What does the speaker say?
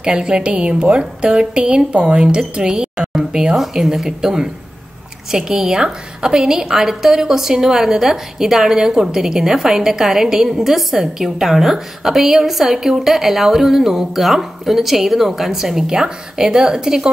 Calculate ചെയ്യുമ്പോൾ 13.3 ampere എന്ന് കിട്ടും. ചെക്ക് ചെയ്യുക. അപ്പോൾ ഇനി അടുത്തൊരു ക്വസ്റ്റ്യൻ എന്ന് പറയുന്നത് ഇതാണ് ഞാൻ കൊടുത്തിരിക്കുന്നത്, find the current in this circuit ആണ്. അപ്പോൾ ഈ ഒരു സർക്യൂട്ട് എല്ലാവരും ഒന്ന് നോക്കുക, ഒന്ന് ചെയ്ത് നോക്കാൻ ശ്രമിക്കുക. ഇത് ഇത്തിരി